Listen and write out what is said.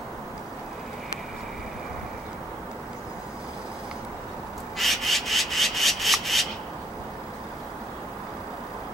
(no speech)